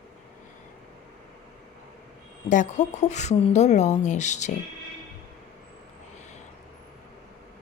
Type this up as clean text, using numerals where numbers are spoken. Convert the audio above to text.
দেখো খুব সুন্দর রং এসছে।